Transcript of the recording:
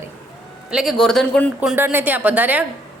એટલે કે ગોરધન કુંડળને ત્યાં પધાર્યા.